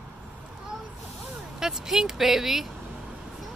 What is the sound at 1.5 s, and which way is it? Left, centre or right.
Vehicle, centre.